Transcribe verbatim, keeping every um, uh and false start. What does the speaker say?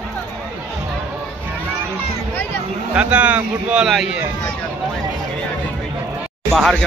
खत्म, football I है बाहर।